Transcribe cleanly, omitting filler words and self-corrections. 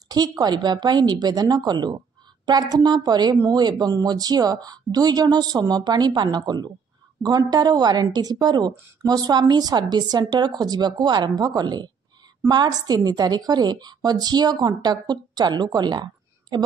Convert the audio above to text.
ଠିକ୍ କରିବା ପାଇଁ ନିବେଦନ କଲୁ। ପ୍ରାର୍ଥନା ପରେ ମୁଁ ଏବଂ ମୋ ଝିଅ ଦୁଇଜଣ ସୋମ ପାଣି ପାନ କଲୁ। ଘଣ୍ଟାର ୱାରେଣ୍ଟି ଥିବାରୁ ମୋ ସ୍ୱାମୀ ସର୍ଭିସ୍ ସେଣ୍ଟର ଖୋଜିବାକୁ ଆରମ୍ଭ କଲେ। ମାର୍ଚ୍ଚ 3 ତାରିଖରେ ମୋ ଝିଅ ଘଣ୍ଟାକୁ ଚାଲୁ କଲା। ଏବଂ।